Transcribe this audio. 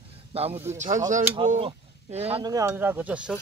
나무도 잘 살고, 예. 하는 게 아니라 그저.